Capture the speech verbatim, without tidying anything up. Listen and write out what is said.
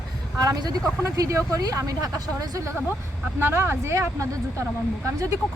আর আমি যদি কখনো ভিডিও করি, আমি ঢাকা শহরে চলে যাবো, আপনারা যে আপনাদের জুতার আমার মুখ। আমি যদি কখনো।